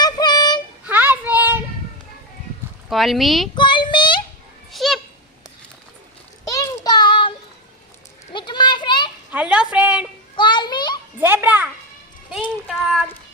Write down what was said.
Friend. Hi friend. Call me. Call me sheep. Ting tong. Meet my friend. Hello friend. Call me zebra. Ting tong.